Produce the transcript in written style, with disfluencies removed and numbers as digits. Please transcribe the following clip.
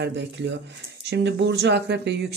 bekliyor. Şimdi Burcu Akrep ve